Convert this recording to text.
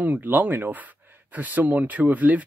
Long enough for someone to have lived.